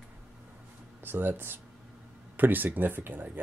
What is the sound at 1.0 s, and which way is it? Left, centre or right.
Speech, right.